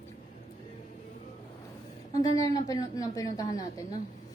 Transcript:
Ang ganda ng pinuntahan natin, no?